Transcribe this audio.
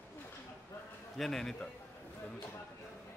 या नैनीताल, दोनों में से।